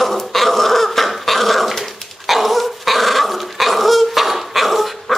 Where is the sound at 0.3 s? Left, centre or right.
Centre.